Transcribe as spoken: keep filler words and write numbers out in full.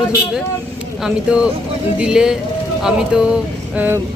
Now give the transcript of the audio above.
ধরবে, আমি তো দিলে আমি তো।